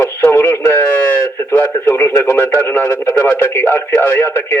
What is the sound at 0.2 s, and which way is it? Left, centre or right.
A man's voice, left.